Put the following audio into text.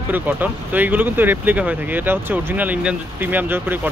Cotton. তো এইগুলো কিন্তু রেপ্লিকা হয়ে থাকে, এটা হচ্ছে original Indian premium Jaipuri cotton.